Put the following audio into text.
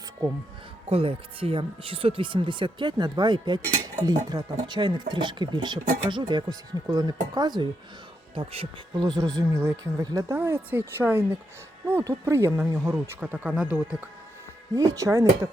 Колекція 685 на 2,5 літра. Так, чайник трішки більше покажу, я якось їх ніколи не показую. Так, щоб було зрозуміло, як він виглядає, цей чайник. Ну, тут приємна в нього ручка така на дотик. І чайник.